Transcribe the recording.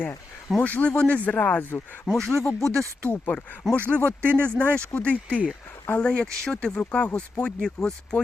Можливо, не зразу, можливо, буде ступор, можливо, ти не знаєш, куди йти. Але якщо ти в руках Господніх, Господь.